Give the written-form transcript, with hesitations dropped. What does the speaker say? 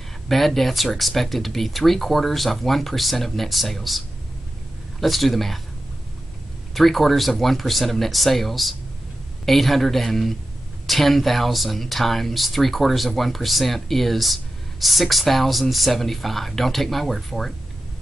Bad debts are expected to be 3/4 of 1% of net sales. Let's do the math. 3/4 of 1% of net sales, 810,000 times 3/4 of 1% is 6,075. Don't take my word for it.